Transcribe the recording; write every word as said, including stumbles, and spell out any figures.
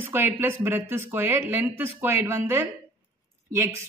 Square plus breadth square. Length square வந்து X.